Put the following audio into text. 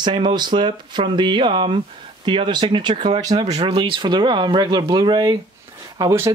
Same old slip from the other signature collection that was released for the regular Blu-ray. I wish that